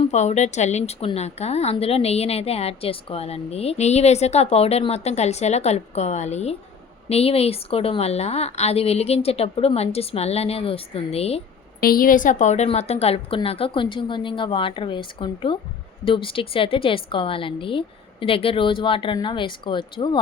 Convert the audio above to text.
Powder చల్లించుకున్నాక అందులో నెయ్యిని అయితే యాడ్ చేసుకోవాలండి. నెయ్యి వేసాక ఆ పౌడర్ మొత్తం కలిసేలా కలుపుకోవాలి. నెయ్యి వేసుకోవడం వల్ల అది వెలిగించేటప్పుడు మంచి స్మెల్ అనేది వస్తుంది. నెయ్యి వేసి ఆ పౌడర్ మొత్తం కలుపుకున్నాక కొంచెం కొంచెంగా వాటర్ వేసుకుంటూ ధూప్ స్టిక్స్ అయితే చేసుకోవాలండి. మీ దగ్గర రోజ్ వాటర్ అన్నా వేసుకోవచ్చు.